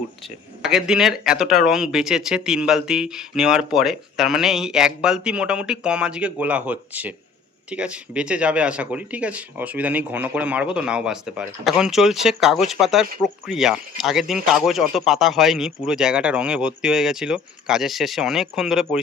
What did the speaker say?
উঠছে। আগের দিনের এতটা রং বেঁচেছে 3 বালতি নেওয়ার পরে, তার মানে এই এক বালতি মোটামুটি কম আজকে গোলা হচ্ছে। ঠিক আছে, বেঁচে যাবে আশা করি। ঠিক আছে, অসুবিধা নেই, ঘন করে মারবো তো নাও বাঁচতে পারে। এখন চলছে কাগজ পাতার প্রক্রিয়া। আগের দিন কাগজ অত পাতা হয়নি, পুরো জায়গাটা রঙে ভর্তি হয়ে গেছিলো। কাজের শেষে অনেকক্ষণ ধরে।